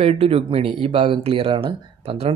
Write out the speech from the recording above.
To Rukmini, ഈ ഭാഗം clear ആണ്. 12.